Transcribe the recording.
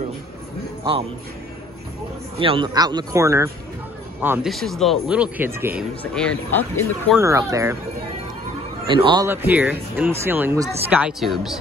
You know, out in the corner. This is the little kids games, and up in the corner up there, and all up here in the ceiling was the Skytubes.